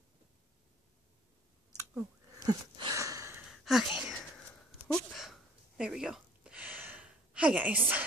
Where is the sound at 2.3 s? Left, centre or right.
Right.